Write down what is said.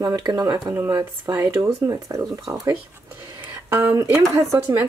Mal mitgenommen, einfach nur mal zwei Dosen, weil zwei Dosen brauche ich. Ebenfalls Sortiment.